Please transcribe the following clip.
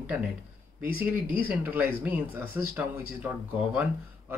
Internet. Basically, decentralized means a system which is not governed or